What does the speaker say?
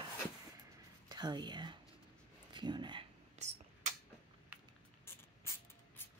Tell you if you wanna just.